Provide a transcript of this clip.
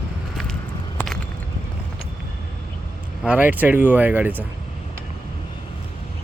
हा right side view आहे गाडीचा.